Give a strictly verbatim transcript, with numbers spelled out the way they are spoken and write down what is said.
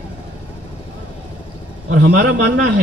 और हमारा मानना है।